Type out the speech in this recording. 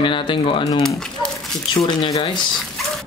Tingnan natin kung anong itsura niya, guys.